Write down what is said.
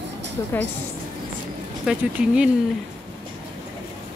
Tuh guys, baju dingin.